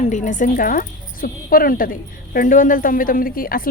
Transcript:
అండి, నిజంగా సూపర్ ఉంటుంది. 299కి అసలు.